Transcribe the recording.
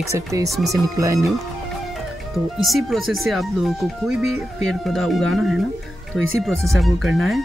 देख सकते हैं इसमें से निकला है न्यू। तो इसी प्रोसेस से आप लोगों को कोई भी पेड़ पौधा उगाना है ना, तो इसी प्रोसेस से आपको करना है।